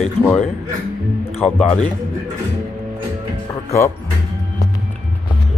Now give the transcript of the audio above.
Toy called Dottie. Her cup.